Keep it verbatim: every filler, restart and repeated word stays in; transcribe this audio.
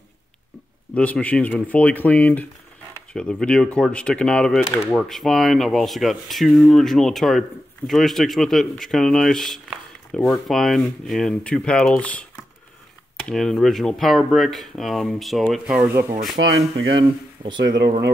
This machine's been fully cleaned. It's got the video cord sticking out of it. It works fine. I've also got two original Atari joysticks with it, which is kinda nice. That work fine, and two paddles and an original power brick. Um, so it powers up and works fine. Again, I'll say that over and over.